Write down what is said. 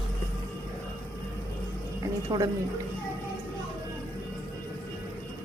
आणि थोडं मीठ.